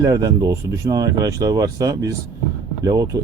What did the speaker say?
Nereden de olsa düşünen arkadaşlar varsa biz Leoto.